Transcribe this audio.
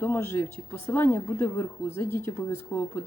Дома Живчик. Посилання буде вверху. Зайдіть обов'язково, подивіться.